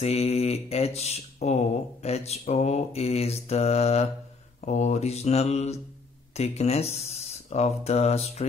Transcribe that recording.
Say HO. HO is the original thickness of the strip.